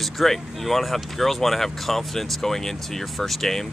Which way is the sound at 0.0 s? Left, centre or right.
Centre.